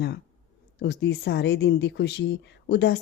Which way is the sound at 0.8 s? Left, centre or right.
Left.